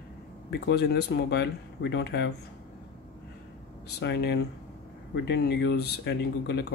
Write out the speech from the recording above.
Because in this mobile we don't have sign in, we didn't use any Google account.